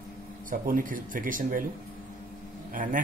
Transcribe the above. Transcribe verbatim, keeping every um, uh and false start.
Saponification value. And next.